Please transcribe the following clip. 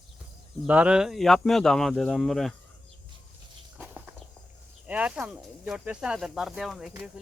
Darı yapmıyordu ama dedem buraya. Erkan 4-5 senedir dar devam ekiliyor.